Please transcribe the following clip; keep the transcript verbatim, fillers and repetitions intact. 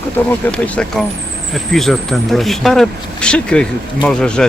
To mogę powiedzieć taką Epizod ten właśnie. takich parę przykrych może rzeczy.